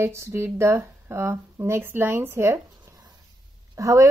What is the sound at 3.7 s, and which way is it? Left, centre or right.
Speech, right.